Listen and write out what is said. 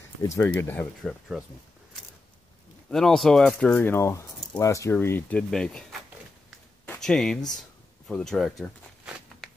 It's very good to have it tripped, trust me. And then also after, you know, last year we did make chains for the tractor.